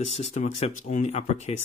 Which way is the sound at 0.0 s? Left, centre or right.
Left.